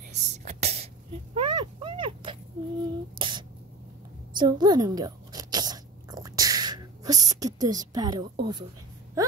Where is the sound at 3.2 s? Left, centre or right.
Centre.